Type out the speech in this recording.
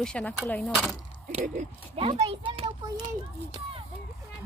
Lusia na hulajnodze. Dawaj ze mną pojeździsz. Będziesz.